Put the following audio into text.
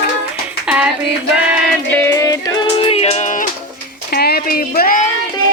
Happy birthday to you, happy birthday.